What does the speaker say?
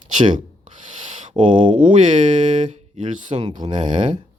즉 5의 1승분의